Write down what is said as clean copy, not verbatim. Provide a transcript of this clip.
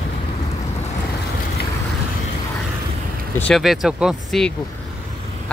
Deixa eu ver se eu consigo.